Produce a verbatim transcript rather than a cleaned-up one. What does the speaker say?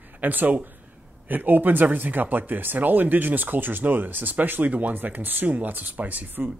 And so it opens everything up like this. And all indigenous cultures know this, especially the ones that consume lots of spicy food.